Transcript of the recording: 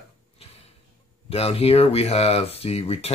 Down here we have the